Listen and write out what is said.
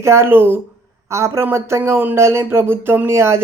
అధికారులు అప్రమత్తంగా ఉండాలని ప్రభుత్వంని.